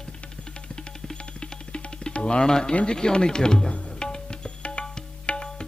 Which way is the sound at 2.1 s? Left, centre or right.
Left.